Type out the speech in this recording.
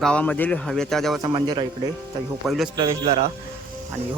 गावामधील वेताळ देवाचं मंदिर आहे इकडे. तर ह्यो पहिलंच प्रवेशद्वार हा. आणि ह्यो.